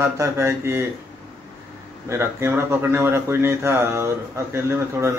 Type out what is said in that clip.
था, क्या है कि मेरा कैमरा पकड़ने वाला कोई नहीं था और अकेले में थोड़ा।